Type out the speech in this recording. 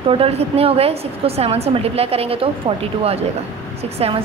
Total कितने हो गए? 6 को 7 से मल्टीप्लाई करेंगे तो 42 आ जाएगा। 6 7।